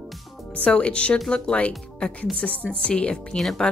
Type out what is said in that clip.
So it should look like a consistency of peanut butter.